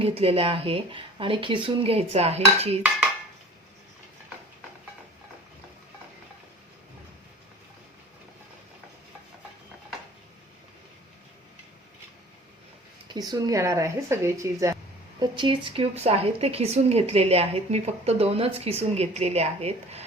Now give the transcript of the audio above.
घेतलेलं आहे आणि खिसून घ्यायचं आहे चीज. खिसून घेणार आहे सगळे चीज. तर चीज क्यूब्स आहेत ते खिसून घेतलेले आहेत. मी फक्त दोनच खिसून घेतलेले आहेत.